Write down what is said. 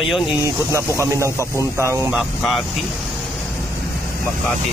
Ngayon, iikot na po kami ng papuntang Makati. Makati.